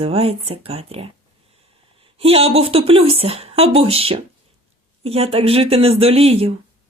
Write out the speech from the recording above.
Називається Катря. Я або втоплюся, або що. Я так жити не здолію.